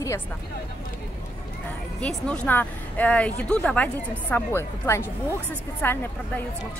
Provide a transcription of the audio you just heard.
Интересно. Здесь нужно еду давать детям с собой. Тут ланчбоксы специальные продаются. Мы